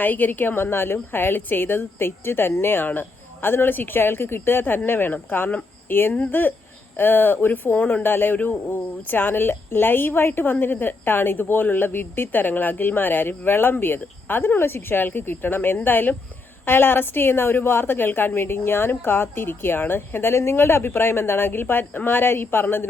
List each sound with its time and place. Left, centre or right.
0.0 s speech: left